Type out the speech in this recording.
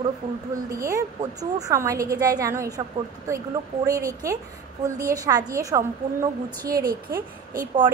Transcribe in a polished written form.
পুরো ফুল টুল দিয়ে প্রচুর সময় লেগে যায় জানো এসব করতে। তো এগুলো করে রেখে ফুল দিয়ে সাজিয়ে সম্পূর্ণ গুছিয়ে রেখে এই পরে।